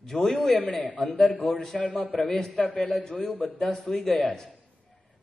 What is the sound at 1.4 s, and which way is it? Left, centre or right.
Speech, centre.